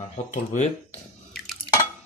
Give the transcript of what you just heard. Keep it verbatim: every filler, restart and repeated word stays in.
هنحط البيض.